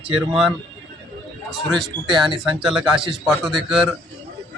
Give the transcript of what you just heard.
Chairman Suresh कुटे आणि संचालक आशिष पाटोदेकर.